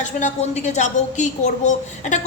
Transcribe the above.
আসবে না, কোন দিকে যাব, কি করব, একটা।